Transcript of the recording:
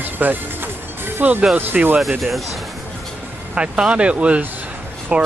But we'll go see what it is. I thought it was for